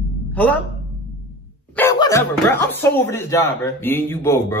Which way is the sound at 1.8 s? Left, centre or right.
Centre.